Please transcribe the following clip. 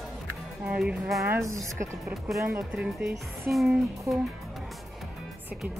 Ó, e vasos que eu tô procurando, ó, 35. Esse aqui.